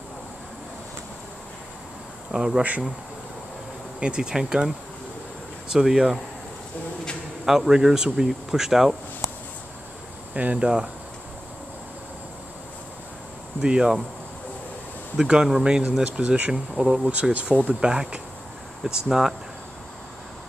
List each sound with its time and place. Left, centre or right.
2.3 s speech: centre
4.0 s speech: centre
7.4 s speech: centre
10.3 s speech: right
13.6 s speech: centre
15.1 s speech: centre
15.9 s speech: right
16.5 s speech: centre
17.0 s speech: right